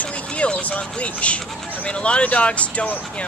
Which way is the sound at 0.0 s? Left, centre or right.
Left.